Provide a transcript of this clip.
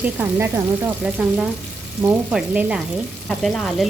ते कांदा टोमॅटो आपला चांगला मऊ पडलेला आहे. आपल्याला आलं.